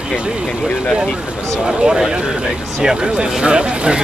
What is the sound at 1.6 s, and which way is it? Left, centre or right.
Speech, right.